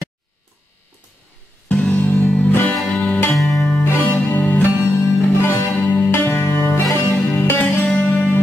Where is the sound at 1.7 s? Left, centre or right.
Left.